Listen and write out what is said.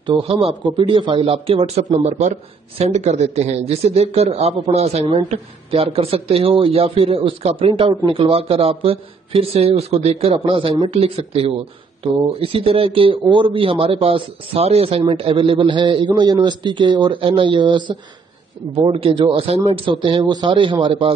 तो हम आपको PDF file आपके व्हाट्सएप नंबर पर सेंड कर देते हैं, जिसे देखकर आप अपना असाइनमेंट तैयार कर सकते हो या फिर उसका प्रिंट आउट निकलवा कर आप फिर से उसको देखकर अपना असाइनमेंट लिख सकते हो। तो इसी तरह के और भी हमारे पास सारे असाइनमेंट अवेलेबल हैं। इग्नू यूनिवर्सिटी के और NIOS board के जो असाइनमेंट्स होते हैं वो सारे हमारे पास।